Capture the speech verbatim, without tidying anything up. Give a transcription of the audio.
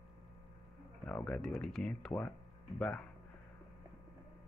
La, w gade, li gen twa ba.